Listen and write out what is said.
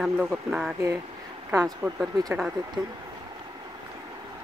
हम लोग अपना आगे ट्रांसपोर्ट पर भी चढ़ा देते हैं।